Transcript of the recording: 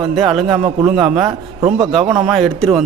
வந்து அழுங்காமல் குலுங்காமல் ரொம்ப கவனமாக எடுத்துகிட்டு வந்து.